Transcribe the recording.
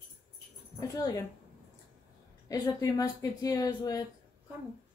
It's really good. It's the Three Musketeers with caramel.